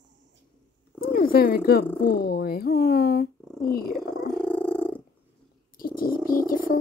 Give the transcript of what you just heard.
You're a very good boy, huh? Yeah. It is beautiful.